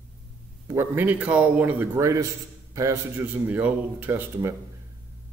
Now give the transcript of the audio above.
What many call one of the greatest passages in the Old Testament.